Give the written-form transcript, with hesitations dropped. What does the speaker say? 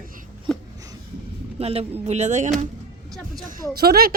নাহলে ভুলে যায় না। ছোট একটা।